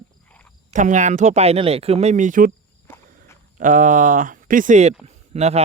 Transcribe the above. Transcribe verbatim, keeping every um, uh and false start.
ทำงานทั่วไปนั่นแหละ คือไม่มีชุด เอ่อพิเศษนะครับ